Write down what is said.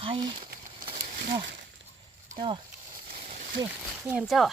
ไข่ ดอ ดอ นี่ นี่แหมเจ้า